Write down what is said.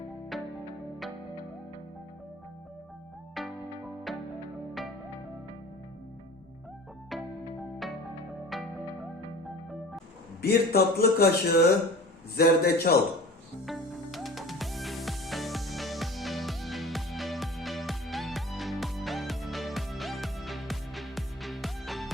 Bir tatlı kaşığı zerdeçal.